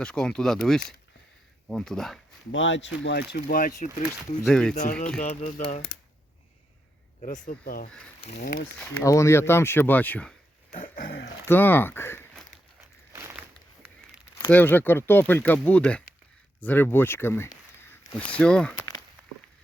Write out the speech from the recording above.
Сашко, вон туди дивись. Вон туди. Бачу, бачу, бачу, три штучки. Дивіться, Да. Красота. Ось ще А вон я там ще бачу. Так. Це вже картопелька буде з грибочками. Все.